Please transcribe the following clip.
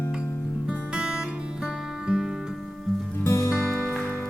(no speech)